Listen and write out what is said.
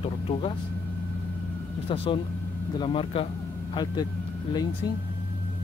Tortugas. Estas son de la marca Altec Lansing.